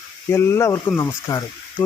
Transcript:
എല്ലാവർക്കും നമസ്കാരം.